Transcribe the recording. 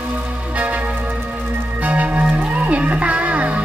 예쁘다.